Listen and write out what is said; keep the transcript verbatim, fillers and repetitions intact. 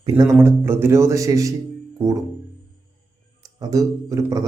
പിന്നെ നമ്മുടെ പ്രതിരോധശേഷി കൂടും. അത് ഒരു പ്രധാന.